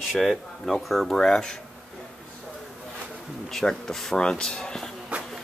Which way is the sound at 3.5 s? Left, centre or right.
Centre.